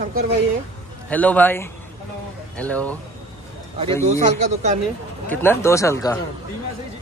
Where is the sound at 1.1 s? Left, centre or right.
Centre.